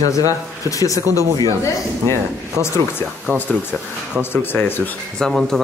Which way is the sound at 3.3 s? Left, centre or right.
Left.